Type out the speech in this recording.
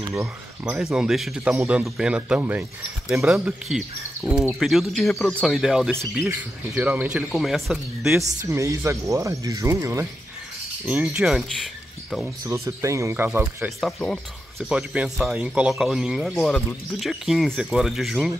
Mas não deixa de estar mudando pena também. Lembrando que o período de reprodução ideal desse bicho, geralmente ele começa desse mês agora, de junho, né, em diante. Então, se você tem um casal que já está pronto, você pode pensar em colocar o ninho agora, do dia 15 agora de junho.